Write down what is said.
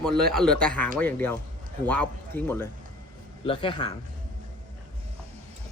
หมดเลยเอาเหลือแต่หางไว้อย่างเดียว หัวเอาทิ้งหมดเลย เหลือแค่หาง